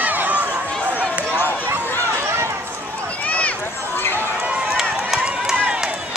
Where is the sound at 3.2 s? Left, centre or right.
Left.